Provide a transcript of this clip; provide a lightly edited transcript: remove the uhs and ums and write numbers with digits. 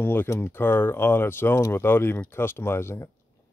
Looking car on its own without even customizing it.